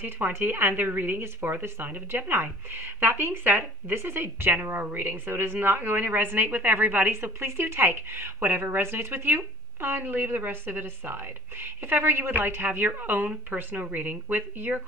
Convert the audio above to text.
2020, and the reading is for the sign of Gemini. That being said, this is a general reading, so it is not going to resonate with everybody, so please do take whatever resonates with you and leave the rest of it aside. If ever you would like to have your own personal reading with your